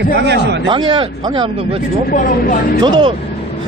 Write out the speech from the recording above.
방해하시면 안 됩니다. 방해하는 건가요, 지금? 저도.